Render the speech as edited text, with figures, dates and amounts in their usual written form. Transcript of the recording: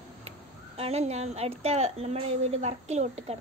ആണ് ഞാൻ അടുത്ത നമ്മുടെ ഒരു വർക്കിലോട്ട്.